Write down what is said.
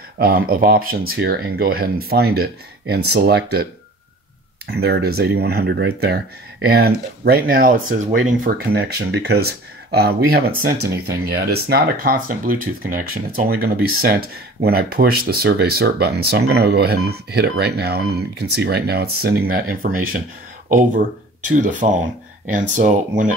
Of options here and go ahead and find it and select it. And there it is, 8100 right there. And right now it says waiting for connection because we haven't sent anything yet. It's not a constant Bluetooth connection. It's only going to be sent when I push the SurveyCert button. So I'm going to go ahead and hit it right now. And you can see right now it's sending that information over to the phone. And so when